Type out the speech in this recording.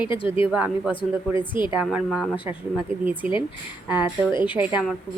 এটা যদিও বা আমি পছন্দ করেছি, এটা আমার মা আমার শাশুড়ি মাকে দিয়েছিলেন। তো এই শাড়িটা আমার খুবই।